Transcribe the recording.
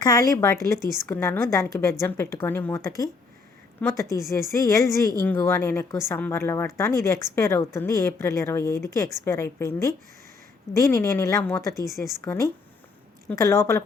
ఖాళీ బాటిల్ తీసుకున్నాను. దానికి బెజ్జం పెట్టుకొని మూత తీసేసి ఎల్జీ ఇంగువ నేను ఎక్కువ సాంబార్లో వాడతాను. ఇది ఎక్స్పైర్ అవుతుంది, ఏప్రిల్ 25కి ఎక్స్పైర్ అయిపోయింది. దీన్ని నేను ఇలా మూత తీసేసుకొని ఇంకా లోపల.